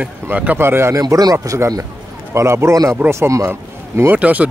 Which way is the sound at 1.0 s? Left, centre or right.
Right.